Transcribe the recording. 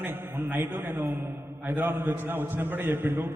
మొన్న నైట్ నేను హైదరాబాద్ నుంచి వచ్చినప్పుడే చెప్పిండు.